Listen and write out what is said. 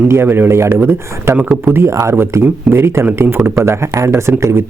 இந்தியாவில் விளையாடுவது தமக்கு புதிய ஆர்வத்தையும் வெறித்தனத்தையும் கொடுப்பதாக ஆண்டர்சன் தெரிவித்துள்ளார்.